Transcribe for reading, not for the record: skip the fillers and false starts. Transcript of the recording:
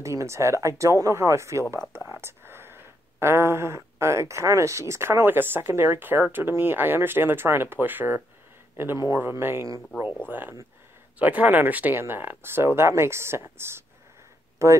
Demon's Head. I don't know how I feel about that. She's kind of like a secondary character to me. I understand they're trying to push her into more of a main role then. So I kind of understand that. So that makes sense. But